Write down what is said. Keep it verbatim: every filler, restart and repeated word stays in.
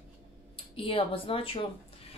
И обозначу.